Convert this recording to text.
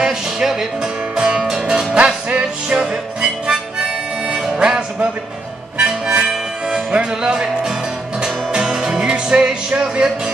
Shove it. I said shove it. Rise above it. Learn to love it. When you say shove it.